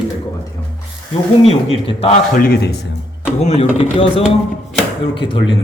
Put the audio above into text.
될 것 같아요. 이 홈이 여기 이렇게 딱 걸리게 돼 있어요. 이 홈을 이렇게 껴서 이렇게 돌리는.